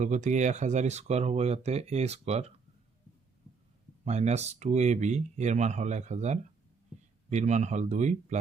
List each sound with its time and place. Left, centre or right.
0.0 s speech: right
4.0 s speech: right